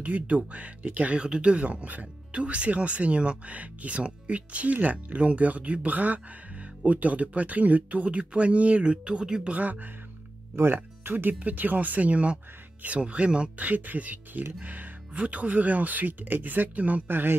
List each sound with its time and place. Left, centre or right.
0.0 s speech: right
9.5 s speech: right
10.6 s speech: right
11.3 s speech: right
13.6 s speech: right
15.1 s speech: right
17.1 s a man's voice: right